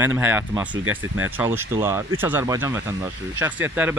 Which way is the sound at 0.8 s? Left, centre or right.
Right.